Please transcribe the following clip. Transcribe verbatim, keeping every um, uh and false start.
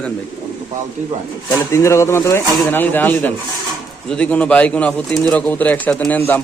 দেন ভাই। তো পালতেই পারে। তাহলে তিন জোড়া কত মাত্র ভাই? আলগি দেন, আলগি দেন, আলগি দেন। যদি কোনো ভাই কোনো আপু তিন জোড়া কবুতর একসাথে নেন, দাম।